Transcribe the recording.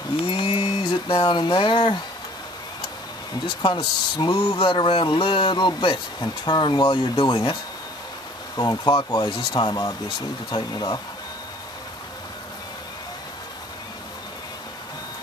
Ease it down in there and just kind of smooth that around a little bit and turn while you're doing it. Going clockwise this time, obviously, to tighten it up.